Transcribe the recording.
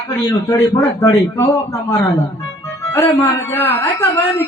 લાકડીનું તડી પડે તડી, કહો આપણા મહારાજા. અરે મહારાજા, રાયકાભાઈની.